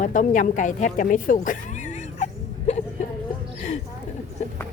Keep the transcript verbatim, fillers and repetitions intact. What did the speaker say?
ต้มยำไก่แทบจะไม่สุก